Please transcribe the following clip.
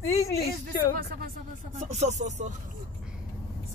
English choke. So.